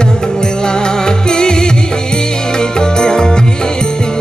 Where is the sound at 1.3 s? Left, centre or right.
Left.